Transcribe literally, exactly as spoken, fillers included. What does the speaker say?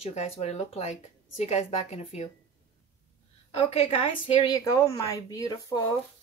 You guys what it looked like. See you guys back in a few. Okay guys, here you go, my beautiful.